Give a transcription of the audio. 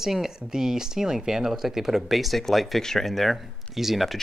The ceiling fan, it looks like they put a basic light fixture in there, easy enough to